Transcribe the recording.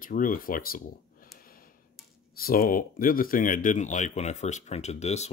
It's really flexible. So the other thing I didn't like when I first printed this